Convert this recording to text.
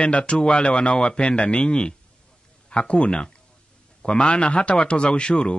Tu wale wanaowapenda ninyi? Hakuna. Kwa maana hata watoza ushuru.